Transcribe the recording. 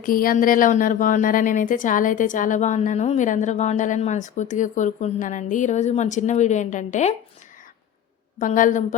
అందరూ ఎలా ఉన్నారు? బాగున్నారా? నేనైతే చాలా అయితే చాలా బాగున్నాను. మీరందరూ బాగుండాలని మనస్ఫూర్తిగా కోరుకుంటున్నానండి. ఈరోజు మన చిన్న వీడియో ఏంటంటే బంగాళదుంప.